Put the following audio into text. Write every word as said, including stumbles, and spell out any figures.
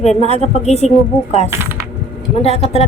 Maaga pagising mo bukas. Manda ka talaga.